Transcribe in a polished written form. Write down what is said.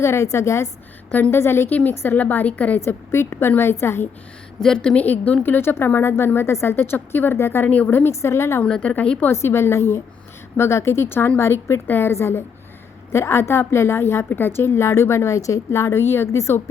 करायचा गॅस थंड झाले की मिक्सरला बारीक करायचं, पीठ बनवायचं आहे. जर तुम्ही 1-2 किलोच्या प्रमाणात बनवत असाल तर चक्कीवर द्या, कारण एवढं मिक्सरला लावणं तर काही पॉसिबल नाही आहे. बघा किती छान बारीक पीठ तयार झालं आहे. तर आता आपल्याला ह्या पिठाचे लाडू बनवायचे आहेत. लाडूही अगदी सोपे.